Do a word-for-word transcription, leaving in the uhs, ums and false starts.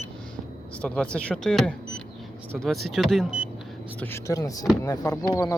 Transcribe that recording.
сто двадцять чотири, сто двадцять один, сто чотирнадцять, не фарбована.